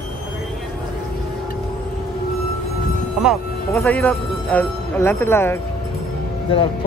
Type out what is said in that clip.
Mamá, póngase ahí adelante de la.